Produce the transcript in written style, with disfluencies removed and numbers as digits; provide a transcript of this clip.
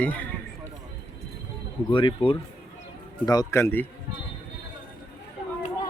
Gauripur Daudkandi.